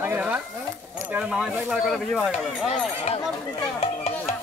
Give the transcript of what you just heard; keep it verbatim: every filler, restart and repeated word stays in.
মামাই থাকলে আর কটা বেশি পাওয়া গেল।